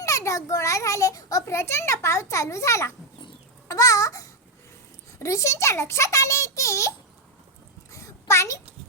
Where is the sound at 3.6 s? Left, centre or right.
Left.